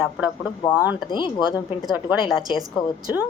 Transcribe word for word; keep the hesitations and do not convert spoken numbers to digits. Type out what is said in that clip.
అప్పుడప్పుడు బాగుంటుంది. గోధుమ పిండితోటి కూడా ఇలా చేసుకోవచ్చు.